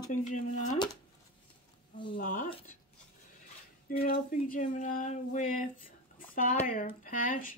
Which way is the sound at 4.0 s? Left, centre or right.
Left.